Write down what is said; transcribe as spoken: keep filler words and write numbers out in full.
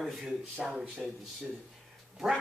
Sandwich Save the City.